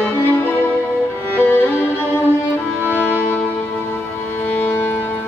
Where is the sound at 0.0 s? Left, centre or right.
Left.